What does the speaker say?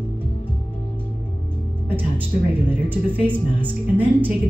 Attach the regulator to the face mask and then take a